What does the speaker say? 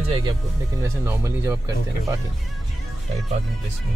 जाएगी आपको, लेकिन वैसे नॉर्मली जब आप करते हैं ना parking, tight parking place में।